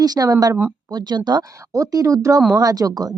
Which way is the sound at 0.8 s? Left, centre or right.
Right.